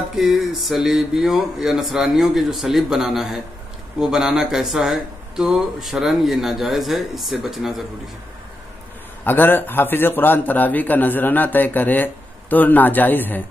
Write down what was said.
कि सलीबियों या नसरानियों के जो सलीब बनाना है वो बनाना कैसा है, तो शरन ये नाजायज़ है, इससे बचना ज़रूरी है। अगर हाफिज़ कुरान तरावी का नजराना तय करे तो नाजायज़ है।